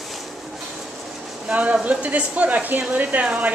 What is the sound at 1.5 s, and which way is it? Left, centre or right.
A woman's voice, right.